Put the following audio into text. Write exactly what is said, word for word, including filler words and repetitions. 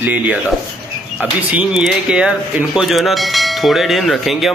ले लिया था। अभी सीन ये है कि यार इनको जो है ना थोड़े दिन रखेंगे।